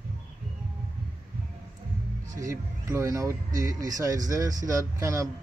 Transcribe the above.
See, he blowing out the sides there. See that kind of